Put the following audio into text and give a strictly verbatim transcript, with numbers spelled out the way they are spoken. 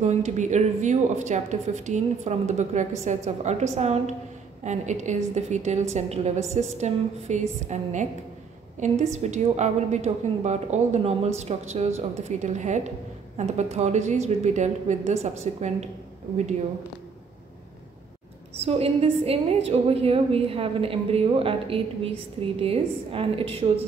Going to be a review of chapter fifteen from the book Requisites of Ultrasound, and it is the fetal central nervous system, face and neck. In this video, I will be talking about all the normal structures of the fetal head, and the pathologies will be dealt with the subsequent video. So in this image over here, we have an embryo at eight weeks three days, and it shows